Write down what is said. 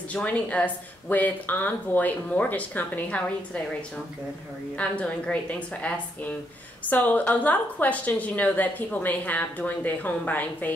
Joining us with Envoy Mortgage Company. How are you today, Rachel? I'm good. How are you? I'm doing great. Thanks for asking. So a lot of questions, you know, that people may have during the home buying phase.